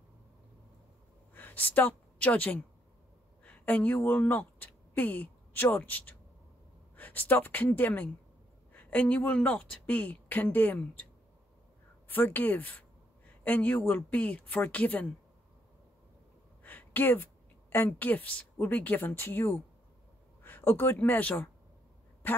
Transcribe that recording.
Stop judging, and you will not be judged. Stop condemning, and you will not be condemned. Forgive, and you will be forgiven. Give, and gifts will be given to you. A good measure,